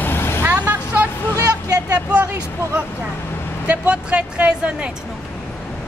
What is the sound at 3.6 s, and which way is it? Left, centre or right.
Speech, right.